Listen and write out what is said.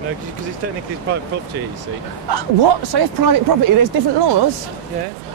No, because it's technically private property, you see. What? So if private property, there's different laws? Yeah.